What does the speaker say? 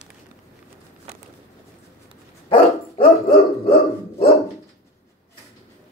(no speech)